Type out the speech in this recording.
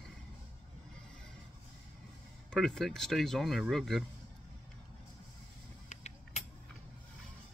Pretty thick, stays on there real good.